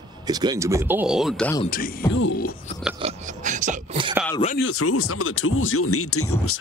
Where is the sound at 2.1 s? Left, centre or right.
Left.